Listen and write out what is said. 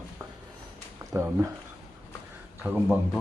그 다음에 작은 방도.